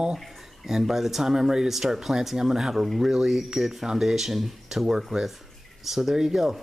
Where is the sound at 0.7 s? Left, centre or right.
Centre.